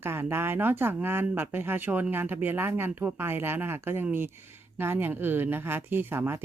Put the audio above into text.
การได้ นอกจากงานบัตรประชาชนงานทะเบียนราษฎร์งานทั่วไปแล้วนะคะ ก็ยังมีงานอย่างอื่นนะคะ ที่สามารถ